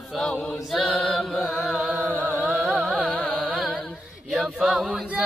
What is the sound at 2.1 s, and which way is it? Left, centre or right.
Chant, right.